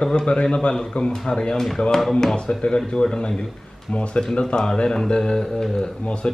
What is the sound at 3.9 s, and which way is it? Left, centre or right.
Speech, left.